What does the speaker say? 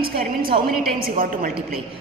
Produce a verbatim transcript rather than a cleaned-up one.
Square means how many times you got to multiply?